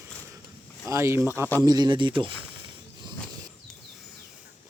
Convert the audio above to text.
Ay makapamili na dito.